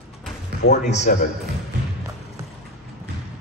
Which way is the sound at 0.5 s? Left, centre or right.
Right.